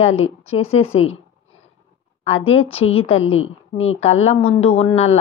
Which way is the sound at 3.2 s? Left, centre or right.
Left.